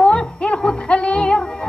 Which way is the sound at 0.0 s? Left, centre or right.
Centre.